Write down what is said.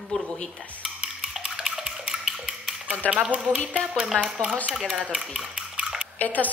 Burbujitas. Contra más burbujitas, pues más esponjosa queda la tortilla. Estas